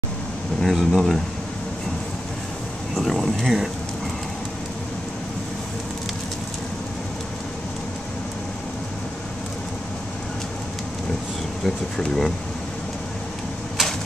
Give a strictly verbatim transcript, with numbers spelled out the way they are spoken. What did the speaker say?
And there's another, another one here. That's, that's a pretty one.